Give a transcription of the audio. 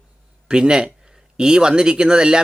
പിന്നെ ഈ വന്നിരിക്കുന്നതെല്ലാം.